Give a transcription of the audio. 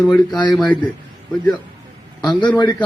अंगणवाडी काय आहे माहिती आहे, म्हणजे अंगणवाडी.